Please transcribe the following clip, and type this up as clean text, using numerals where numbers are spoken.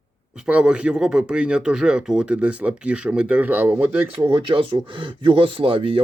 В справах Європи прийнято жертвувати найслабкішими державами, от як свого часу Югославія.